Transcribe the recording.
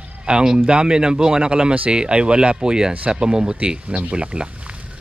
Ang dami ng bunga ng kalamansi ay wala po yan sa pamumuti ng bulaklak.